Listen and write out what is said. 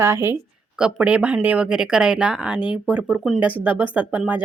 आहे कपडे भांडे वगैरे करायला आणि भरपूर कुंड्यासुद्धा बसतात, पण माझ्या.